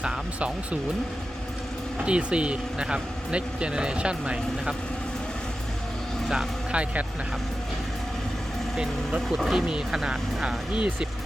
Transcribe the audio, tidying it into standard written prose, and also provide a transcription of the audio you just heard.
320 GC นะครับ Next Generation ใหม่นะครับ จากค่ายแคทนะครับ เป็นรถขุดที่มีขนาด20